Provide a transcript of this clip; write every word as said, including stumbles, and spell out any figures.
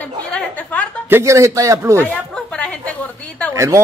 Lempiras este fardo. ¿Qué quieres talla plus? Talla plus para gente gordita, bonita.